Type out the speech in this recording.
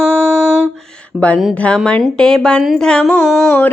బంధమంటే బంధము.